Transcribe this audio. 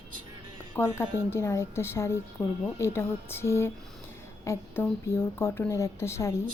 কলকা পেন্টের আরেকটা শাড়ি করব। এটা হচ্ছে একদম পিওর কটনের একটা শাড়ি।